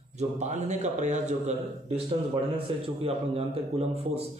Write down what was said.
जो बांधने का प्रयास जो कर, डिस्टेंस बढ़ने से, चूंकि आप लोग जानते हैं कूलम फोर्स।